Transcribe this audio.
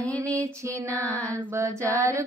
बहिनी छिनार बाजार।